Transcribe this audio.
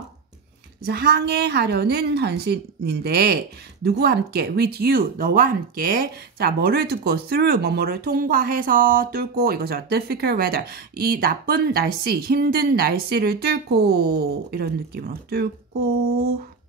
그래서 항해하려는 헌신인데 누구와 함께? With you, 너와 함께. 자, 뭐를 뚫고? Through, 뭐뭐를 통과해서 뚫고 이거죠. Difficult weather, 이 나쁜 날씨, 힘든 날씨를 뚫고 이런 느낌으로 뚫고.